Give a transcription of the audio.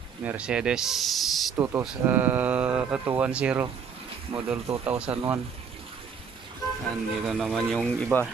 Mercedes 210 model 2001. Andito naman yung iba.